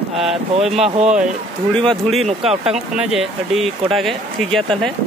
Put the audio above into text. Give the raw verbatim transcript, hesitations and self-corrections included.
ᱟᱨ ᱦᱚᱭ ᱢᱟ ᱦᱚᱭ, ᱫᱷᱩᱲᱤ ᱢᱟ ᱫᱷᱩᱲᱤ, ᱱᱚᱝᱠᱟ ᱚᱴᱟᱝᱚᱜ ᱠᱟᱱᱟ ᱡᱮ ᱟᱹᱰᱤ ᱠᱚᱰᱟ ᱜᱮ᱾ ᱴᱷᱤᱠ ᱜᱮᱭᱟ ᱛᱟᱦᱚᱞᱮ।